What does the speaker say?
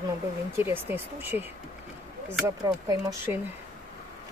Был интересный случай с заправкой машины.